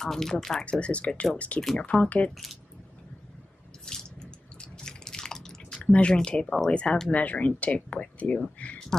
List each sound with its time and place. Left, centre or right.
0.0 s speech: centre
0.7 s speech: left
3.8 s drip: centre
5.9 s speech: left
6.4 s speech: centre
6.7 s speech: left
7.1 s speech: left